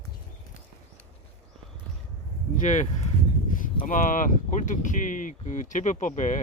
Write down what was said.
이제 아마 골드키 그 재배법에